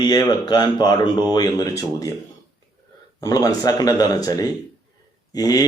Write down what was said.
വെക്കാൻ പാടുണ്ടോ എന്നൊരു ചോദ്യം. നമ്മൾ മനസ്സിലാക്കേണ്ടത് എന്താണെന്ന് വെച്ചാൽ, ഈ